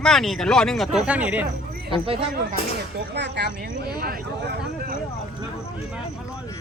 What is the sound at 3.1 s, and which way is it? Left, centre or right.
Speech, right.